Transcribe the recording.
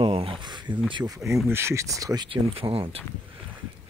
Wir sind hier auf einem geschichtsträchtigen Pfad.